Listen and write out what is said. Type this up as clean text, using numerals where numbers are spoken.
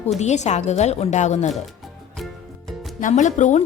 പുതിയ ശാഖകൾ ഉണ്ടാകുന്നത്. നമ്മൾ പ്രൂൺ